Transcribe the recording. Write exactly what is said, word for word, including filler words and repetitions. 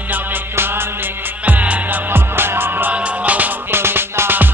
On that chronic, find up a brown blunt smoke, put me star.